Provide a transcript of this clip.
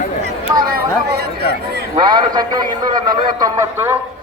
Ward ಸಂಖ್ಯೆ 249.